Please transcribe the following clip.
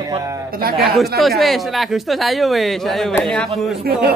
Tenaga Agustus wis, Agustus ayo wis, ayo wis. Agustus.